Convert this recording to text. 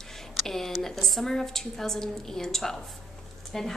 In the summer of 2012. And